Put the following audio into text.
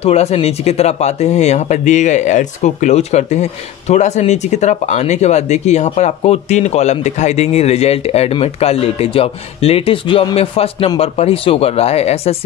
थोड़ा सा नीचे की तरफ आते हैं, यहाँ पर दिए गए एड्स को क्लोज करते हैं। थोड़ा सा नीचे की तरफ आने के बाद देखिए यहाँ पर आपको तीन कॉलम दिखाई देंगे, रिजल्ट, एडमिट का, latest job. Latest job में फर्स्ट नंबर पर ही शो कर रहा है SSC।